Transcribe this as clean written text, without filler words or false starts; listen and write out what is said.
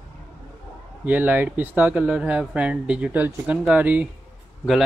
ये लाइट पिस्ता कलर है फ्रेंड, डिजिटल चिकनकारी गला।